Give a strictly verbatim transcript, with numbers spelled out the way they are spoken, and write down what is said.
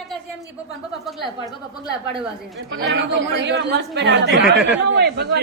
એમ કે પપ્પા પપ્પા પગલા પાડ, પપ્પા પગલા પાડવા છે. ન હોય ભગવાન.